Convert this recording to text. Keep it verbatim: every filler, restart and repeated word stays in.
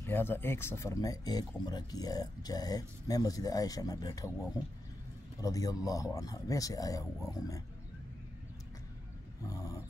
लिहाजा एक सफ़र में एक उम्रा किया जाए। मैं मस्जिद आयशा में बैठा हुआ हूँ रज़ी अल्लाह अन्हा, वैसे आया हुआ हूँ मैं।